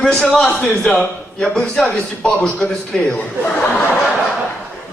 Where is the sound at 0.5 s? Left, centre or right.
Left.